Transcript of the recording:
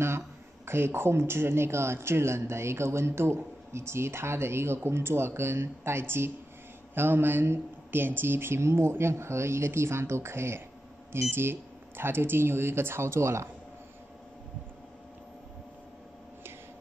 呢，可以控制那个制冷的一个温度以及它的一个工作跟待机。然后我们点击屏幕任何一个地方都可以，点击它就进入一个操作了。